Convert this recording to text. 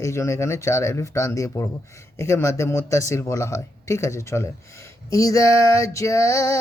এই জন্য এখানে 4 আলিফ টান দিয়ে পড়বো। একে মাদ্দে মুত্তাসিল বলা হয়। ঠিক আছে, চলেন। ইযা।